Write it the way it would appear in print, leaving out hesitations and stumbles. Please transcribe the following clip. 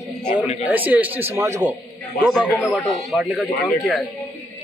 और SC ST समाज को दो भागों में बांटने का जो काम किया है।